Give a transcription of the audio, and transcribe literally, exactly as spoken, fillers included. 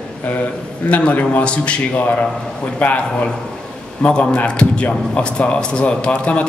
Nem nagyon van szükség arra, hogy bárhol magamnál tudjam azt, a, azt az adott tartalmat.